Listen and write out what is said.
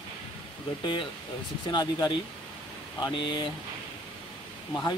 गट शिक्षण अधिकारी आणि.